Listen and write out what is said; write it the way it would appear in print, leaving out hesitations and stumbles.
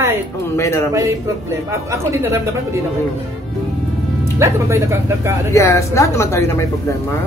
May naramdaman. May problema. Ako din naramdaman ko din naman. Lahat naman tayo naka ano. Yes, lahat naman tayo na may problema.